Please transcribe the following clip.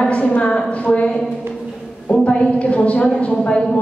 Máxima fue: un país que funciona es un país.